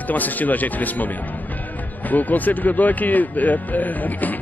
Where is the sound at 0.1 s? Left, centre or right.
Left.